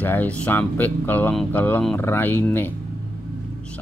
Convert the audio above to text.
Sampai keleng-keleng raine.